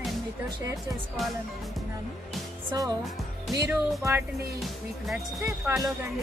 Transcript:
నేను మీతో షేర్ చేసుకోవాలనుకుంటున్నాను. సో మీరు వాటిని మీకు నచ్చితే ఫాలో కండి.